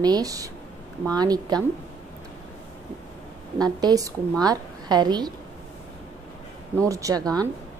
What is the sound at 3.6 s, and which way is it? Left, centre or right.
A woman's voice, centre.